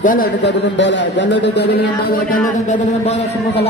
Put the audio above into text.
Galor nagdadala ng bola. Galor nagdadala ng bola. Galor nagdadala ng bola. Sumasala.